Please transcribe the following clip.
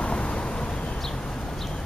(no speech)